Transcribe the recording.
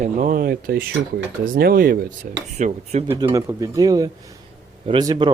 Ноєте і щупаєте. Зняли ви це. Все, цю біду ми побідили. Розібрали.